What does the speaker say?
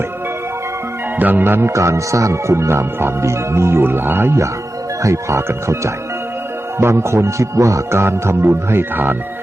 ดังนั้นการสร้างคุณงามความดีมีอยู่หลายอย่างให้พากันเข้าใจ บางคนคิดว่าการทำบุญให้ทาน